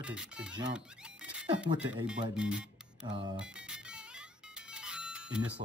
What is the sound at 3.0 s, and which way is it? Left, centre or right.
Speech, right.